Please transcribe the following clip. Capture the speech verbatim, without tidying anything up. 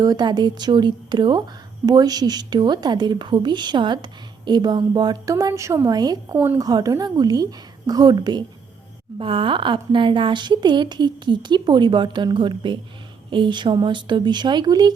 তাদের চরিত্র, বৈশিষ্ট্য, তাদের ভবিষ্যৎ এবং বর্তমান সময়ে কোন ঘটনাগুলি ঘটবে বা আপনার রাশিতে ঠিক কী কী পরিবর্তন ঘটবে, এই সমস্ত বিষয়গুলি।